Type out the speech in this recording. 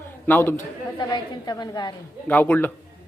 नाव तुमचं? फताबाई चिंतामण गारे. गाव कुठलं?